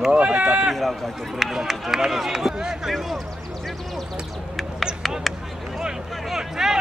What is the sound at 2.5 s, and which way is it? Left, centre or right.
Speech, centre.